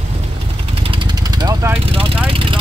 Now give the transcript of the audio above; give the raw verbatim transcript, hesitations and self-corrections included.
Wel een tijdje, wel een tijdje, wel.